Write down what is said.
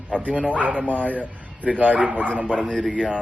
അതിമനോഹരമായ ഒരു കാര്യം വചനം പറഞ്ഞു തരികയാണ്.